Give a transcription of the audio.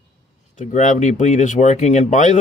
The gravity bleed is working. And by the